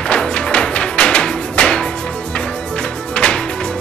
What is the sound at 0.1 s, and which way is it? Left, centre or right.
Music, left.